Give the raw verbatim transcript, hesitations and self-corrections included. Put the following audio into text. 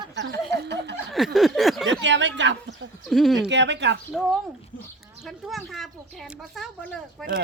เดี๋ยวแกไม่กลับ เดี๋ยวแกไม่กลับ ลุงเพิ่นท่วงคาผูกแขนบ่เศร้าบ่เลิกเพิ่น